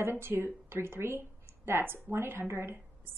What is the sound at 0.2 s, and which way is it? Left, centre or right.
A woman's voice, right.